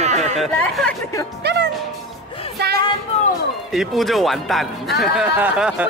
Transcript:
来，三步，一步就完蛋。